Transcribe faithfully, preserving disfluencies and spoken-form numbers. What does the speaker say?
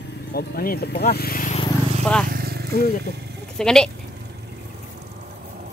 Oh, ini terperah. Terperah. Uh, jatuh. Segandik.